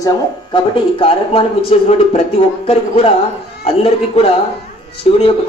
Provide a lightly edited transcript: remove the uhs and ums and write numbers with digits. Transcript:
కాబట్టి ఈ కార్యక్రమానికి విచ్చేసినటువంటి ప్రతి ఒక్కరికి కూడా అందరికీ కూడా శివుని యొక్క.